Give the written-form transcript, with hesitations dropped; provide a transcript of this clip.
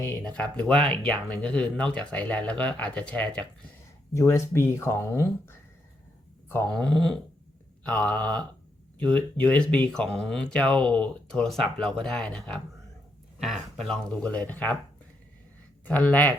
นะครับ หรือว่าอีกอย่างหนึ่งก็คือนอกจากสายแลนแล้วก็อาจจะแชร์จาก USB ของ USB ของเจ้าโทรศัพท์เราก็ได้นะครับ ไปลองดูกันเลยนะครับ ขั้นแรก